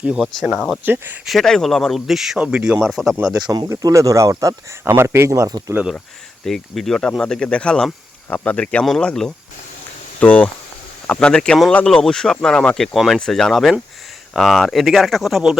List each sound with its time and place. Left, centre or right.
0.0 s speech: centre
0.8 s speech: right
1.2 s speech: centre
1.5 s speech: centre
2.0 s speech: centre
2.4 s speech: centre
2.9 s speech: centre
3.8 s speech: right
4.9 s speech: right
6.4 s speech: centre
11.3 s speech: centre